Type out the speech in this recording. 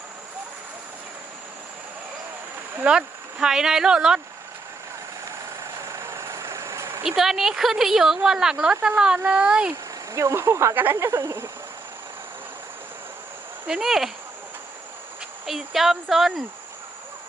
รถถอยหน่อยลูกรถ อีตัวนี้ขึ้นที่อยู่ข้างบนหลังรถตลอดเลย อยู่หัวกันแล้วหนึ่ง เดี๋ยวนี่ ไอ้จอมซน